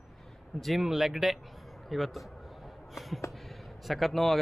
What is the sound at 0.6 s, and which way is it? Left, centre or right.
Speech, centre.